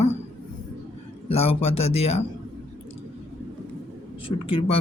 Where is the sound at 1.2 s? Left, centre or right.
Left.